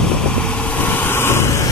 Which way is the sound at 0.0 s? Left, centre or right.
Centre.